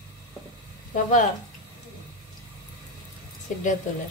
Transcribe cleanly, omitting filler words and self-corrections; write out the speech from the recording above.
বাবা সিডা তোলে।